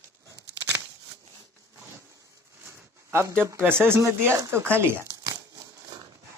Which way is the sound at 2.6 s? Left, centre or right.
Right.